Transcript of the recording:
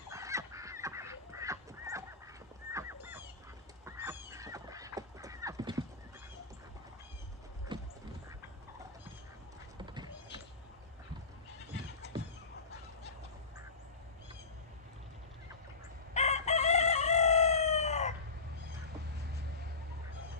(no speech)